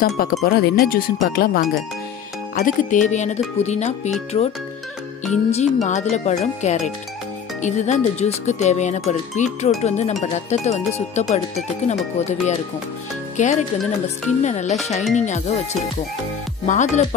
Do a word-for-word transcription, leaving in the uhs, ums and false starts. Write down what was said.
தான் பார்க்க போகிறோம். அது என்ன ஜூஸ்ன்னு பார்க்கலாம் வாங்க. அதுக்கு தேவையானது புதினா, பீட்ரூட், இஞ்சி, மாதுளப்பழம், கேரட். இதுதான் இந்த ஜூஸ்க்கு தேவையான பொருள். பீட்ரூட் வந்து நம்ம ரத்தத்தை வந்து சுத்தப்படுத்துறதுக்கு நமக்கு உதவியாக இருக்கும். கேரட் வந்து நம்ம ஸ்கின்னை நல்லா ஷைனிங்காக வச்சுருக்கோம். மாதுளை.